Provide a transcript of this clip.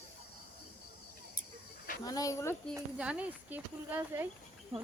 মানে এগুলো কি জানিস কি ফুল গাছ? এই?